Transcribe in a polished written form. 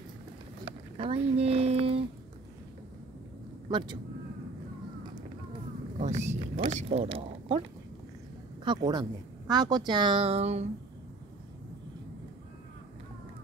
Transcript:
かわいいね。まるちゃん。ゴシゴシゴロゴロ。かこおらんね。かこちゃん。